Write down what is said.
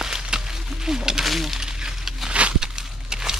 Ano ba?